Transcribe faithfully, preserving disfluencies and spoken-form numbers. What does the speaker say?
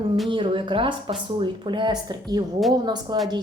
Міру якраз пасують поліестер і вовна в складі.